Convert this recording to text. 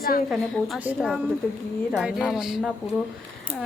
এখানে পৌঁছতে। তারপরে তো গিয়ে রান্না বান্না পুরো।